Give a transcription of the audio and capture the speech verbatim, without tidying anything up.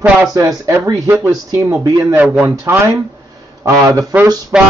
Process, every hitless team will be in there one time. Uh, the first spot.